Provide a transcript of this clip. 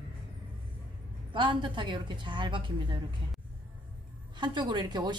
반듯하게 이렇게 잘 박힙니다. 이렇게 한쪽으로 이렇게.